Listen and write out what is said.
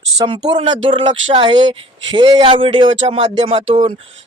संपूर्ण दुर्लक्ष आहे, हे या व्हिडिओच्या माध्यमातून.